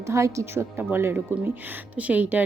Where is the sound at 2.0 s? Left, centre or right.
Centre.